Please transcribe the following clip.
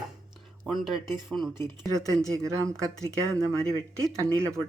1.5 teaspoon ஊற்றிருக்கேன். 25 gram கத்திரிக்காய் இந்த மாதிரி வெட்டி தண்ணியில் போட்டு.